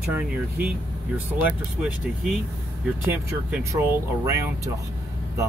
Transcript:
Turn your heat, your selector switch to heat, your temperature control around to the